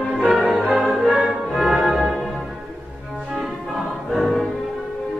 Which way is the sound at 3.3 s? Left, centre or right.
Centre.